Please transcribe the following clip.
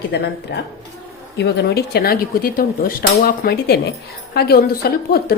ಹಾಕಿದ ನಂತರ ಇವಾಗ ನೋಡಿ, ಚೆನ್ನಾಗಿ ಕುದೀತುಂಟು. ಸ್ಟವ್ ಆಫ್ ಮಾಡಿದ್ದೇನೆ. ಹಾಗೆ ಒಂದು ಸ್ವಲ್ಪ ಹೊತ್ತು.